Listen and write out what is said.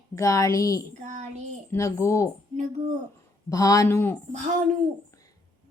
ಗಾಳಿ. ಗಾಳಿ. ನಗು. ನಗು. ಭಾನು. ಭಾನು.